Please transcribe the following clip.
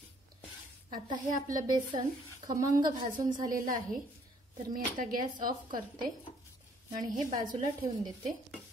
आता हे आपलं बेसन खमंग भाजून झालेलं आहे. तर मी आता गॅस ऑफ करते आणि हे बाजूला ठेवून देते.